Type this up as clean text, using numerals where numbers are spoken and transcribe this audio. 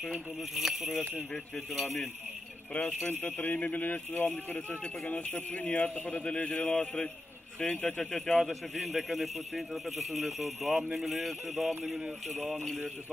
Sfântului și pururea și în vecii vecilor. Amin. Prea Sfântă Treime, miluiește, Doamne, curățește păcatele noastre, Stăpâne, iartă fără de legile noastre. Sfinte cercetează și vindecă neputințele pentru Sângele Tău. Doamne, miluiește, Doamne, miluiește, Doamne, miluiește.